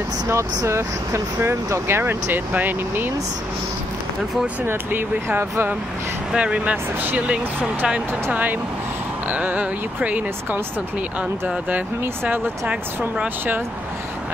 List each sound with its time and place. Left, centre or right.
0.7 s speech: right
2.5 s speech: right
4.6 s speech: right
6.3 s speech: centre